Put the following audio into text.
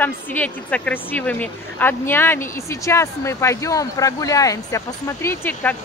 Там светится красивыми огнями. И сейчас мы пойдем прогуляемся. Посмотрите, как